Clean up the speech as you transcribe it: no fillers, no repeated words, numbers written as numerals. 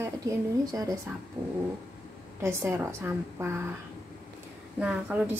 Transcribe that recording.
Di Indonesia ada sapu, ada serok sampah. Nah, kalau di